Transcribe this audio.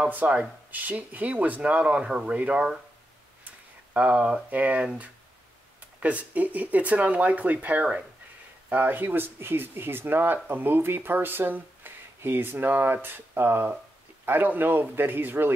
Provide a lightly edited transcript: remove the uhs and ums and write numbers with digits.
Outside, he was not on her radar, and because it's an unlikely pairing. He's not a movie person. He's not. I don't know that he's really.